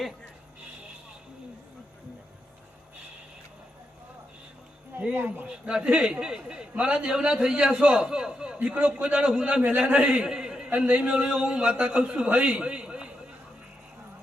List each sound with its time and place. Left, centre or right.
5.1 s speech: right
5.7 s a man's voice: centre
8.6 s a man's voice: right
10.2 s a sound: centre
10.7 s speech: right
11.1 s a man's voice: centre
12.3 s a sound: right